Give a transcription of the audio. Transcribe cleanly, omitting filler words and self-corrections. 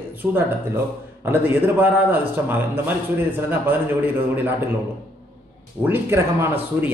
சூதாட்டத்திலோ அல்லது எதிர்பாராத அதிர்ஷ்டமாக இந்த மாதிரி சூரிய திசையில தான் 15 கோடி 20 கோடி லாட்டுகள் விழும். ஒளிக்கிரகமான சூரியன்.